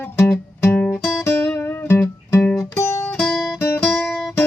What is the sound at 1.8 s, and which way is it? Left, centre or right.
Music, left.